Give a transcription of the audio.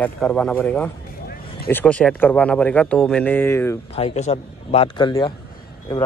Set करवाना पड़ेगा, इसको सेट करवाना पड़ेगा। तो मैंने भाई के साथ बात कर लिया।